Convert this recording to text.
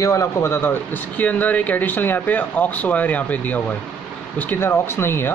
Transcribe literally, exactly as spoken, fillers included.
ये वाला आपको बताता हूँ, इसके अंदर एक एडिशनल यहाँ पे ऑक्स वायर यहाँ पे दिया हुआ है, उसके अंदर ऑक्स नहीं है।